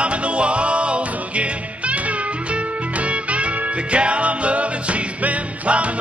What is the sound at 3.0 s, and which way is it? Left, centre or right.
Music, right.